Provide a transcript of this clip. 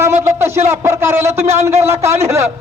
मधलं तहसील अप्पर कार्यालय तुम्ही अनगरला का नेलं?